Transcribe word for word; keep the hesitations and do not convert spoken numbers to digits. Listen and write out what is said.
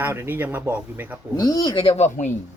เดี๋ยวนี้ยังมาบอกอยู่ไหมครับปู่ นี่ก็จะว่าหุย